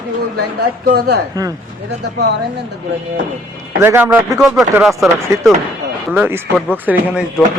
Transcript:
ওই লাইনটা আটকে যায়, এটা তো পাওয়ার এনে ঘুরে নিয়ে যাবো। দেখ আমরা বিকল্প একটা রাস্তা রাখছি তো, স্পট বক্সের এখানে ড্রপ।